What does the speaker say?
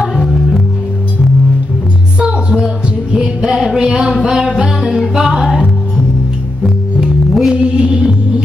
Songs will to keep every fire burning far. We.